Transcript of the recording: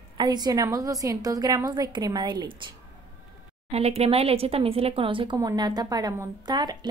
Adicionamos 200 gramos de crema de leche. A la crema de leche también se le conoce como nata para montar.